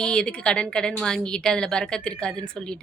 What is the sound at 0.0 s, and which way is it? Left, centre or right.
A woman's voice, centre.